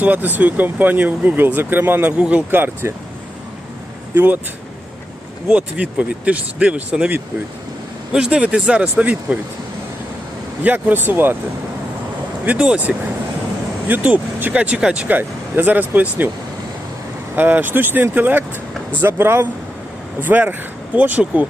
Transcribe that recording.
Просувати свою компанію в Google, зокрема на Google карті. І от відповідь. Ти ж дивишся на відповідь. Ви ж дивитесь зараз на відповідь. Як просувати? Відосик. YouTube. Чекай, чекай, чекай. Я зараз поясню. Штучний інтелект забрав верх пошуку.